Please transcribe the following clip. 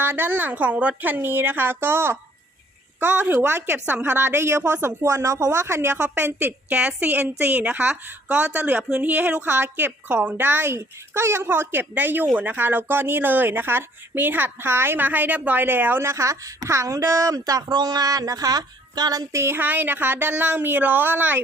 ด้านหลังของรถคันนี้นะคะ ก็ถือว่าเก็บสัมภาระได้เยอะพอสมควรเนาะเพราะว่าคันนี้เขาเป็นติดแก๊ส CNG นะคะ ก็จะเหลือพื้นที่ให้ลูกค้าเก็บของได้ ก็ยังพอเก็บได้อยู่นะคะ แล้วก็นี่เลยนะคะ มีถัดท้ายมาให้เรียบร้อยแล้วนะคะ ถังเดิมจากโรงงานนะคะ การันตีให้นะคะ ด้านล่างมีล้ออะไหล่